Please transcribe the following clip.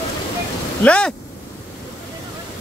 ले।